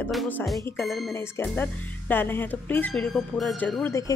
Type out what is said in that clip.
वो सारे ही कलर मैंने इसके अंदर डाले हैं। तो प्लीज़ वीडियो को पूरा ज़रूर देखें।